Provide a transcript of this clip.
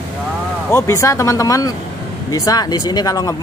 Oh, bisa teman-teman. Bisa di sini kalau.